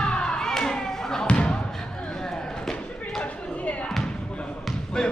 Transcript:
是不是要出去？没有。